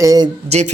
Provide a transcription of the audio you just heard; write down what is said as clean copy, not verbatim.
যে।